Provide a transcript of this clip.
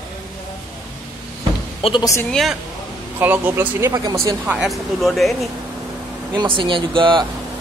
Untuk mesinnya, kalau Goblex ini pakai mesin HR12D ini. Ini mesinnya juga.